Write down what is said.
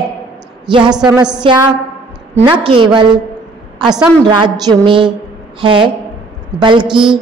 यह समस्या न केवल असम राज्य में है, बल्कि।